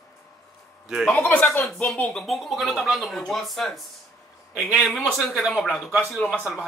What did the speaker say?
Jay. Vamos a comenzar con Boom Boom, con Boom como que no está hablando mucho. In what sense? En el mismo sense que estamos hablando, ¿qué ha sido lo más salvaje?